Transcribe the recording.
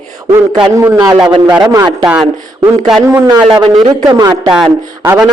உன் கண் முன்னால் அவன் வரமாட்டான், உன் கண் முன்னால் அவன் இருக்க மாட்டான். அவன்.